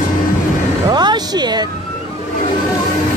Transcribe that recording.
Oh shit!